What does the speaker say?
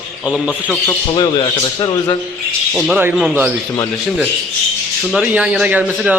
Alınması çok çok kolay oluyor arkadaşlar. O yüzden onları ayırmam daha büyük ihtimalle. Şimdi şunların yan yana gelmesi lazım.